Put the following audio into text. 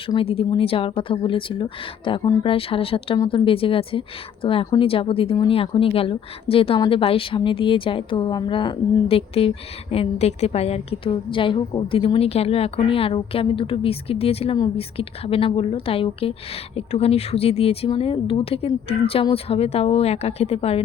সময় দিদিমণি যাওয়ার কথা বলেছিল। তো এখন প্রায় 7:30টার মতন বেজে গেছে। তো এখনই যাব, দিদিমণি এখনই গেল। যেহেতু আমাদের বাড়ির সামনে দিয়ে যায়, তো আমরা দেখতে দেখতে পাই আর কি। তো যাই হোক, ও দিদিমণি গেল এখনই। আর ওকে আমি দুটো বিস্কিট দিয়েছিলাম, ও বিস্কিট খাবে না বললো, তাই ওকে একটুখানি সুজি দিয়েছি, মানে 2 থেকে 3 চামচ হবে, তাও ও একা খেতে পারবে।